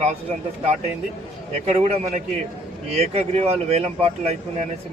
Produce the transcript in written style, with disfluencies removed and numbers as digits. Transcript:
Process అంతా start అయింది. ఎక్కడ కూడా మనకి ఈ ఏకగ్రీవాలు వేలం పాటలు అవుతున్నాయి అనేసి.